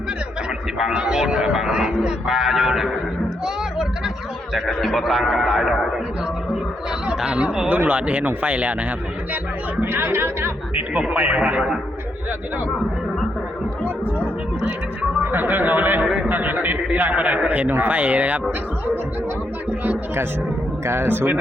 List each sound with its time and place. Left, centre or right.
0.8 s a man's voice: centre
7.1 s a man's voice: centre
9.8 s speech: right
10.9 s speech: right
15.2 s a man's voice: right
16.0 s speech: centre
16.3 s a man's voice: right
20.8 s speech: right